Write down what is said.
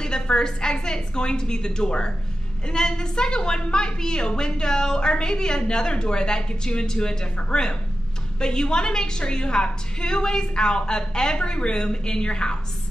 The first exit is going to be the door. And then the second one might be a window or maybe another door that gets you into a different room. But you want to make sure you have two ways out of every room in your house.